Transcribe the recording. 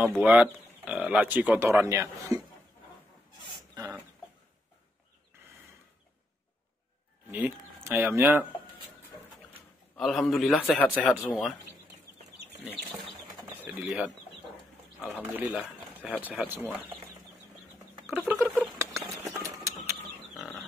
Buat laci kotorannya. Nah, ini ayamnya alhamdulillah sehat-sehat semua. Nih, bisa dilihat. Alhamdulillah sehat-sehat semua. Kruk, kruk, kruk, kruk. Nah.